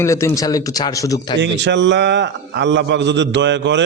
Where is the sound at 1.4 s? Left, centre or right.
Right.